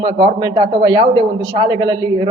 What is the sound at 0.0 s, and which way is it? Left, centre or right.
A man's voice, centre.